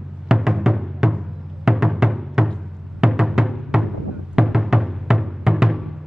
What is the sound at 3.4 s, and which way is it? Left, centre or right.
Music, right.